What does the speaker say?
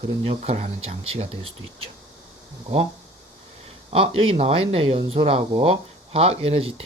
그런 역할을 하는 장치가 될 수도 있죠. 그리고 여기 나와 있네. 연소라고 화학 에너지.